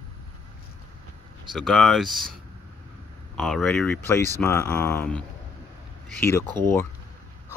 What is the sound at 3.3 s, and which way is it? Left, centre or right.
Speech, centre.